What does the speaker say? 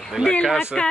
De la casa.